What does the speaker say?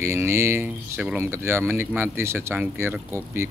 Ini sebelum kerja menikmati secangkir kopi.